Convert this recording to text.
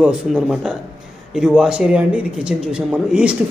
వస్తుందన్నమాట. ఇది wash area అండి. ఇది కిచెన్ చూసాం మనం. ఈస్ట్.